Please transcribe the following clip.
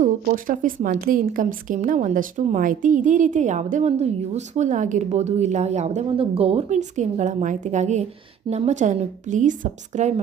Post office monthly income ಸ್ಕೀಮ್ನ ಒಂದಷ್ಟು ಮಾಹಿತಿ. ಇದೇ ರೀತಿಯ ಯಾವುದೇ ಒಂದು ಯೂಸ್ಫುಲ್ ಆಗಿರ್ಬೋದು, ಇಲ್ಲ ಯಾವುದೇ ಒಂದು ಗೌರ್ಮೆಂಟ್ ಸ್ಕೀಮ್ಗಳ ಮಾಹಿತಿಗಾಗಿ ನಮ್ಮ channel please subscribe.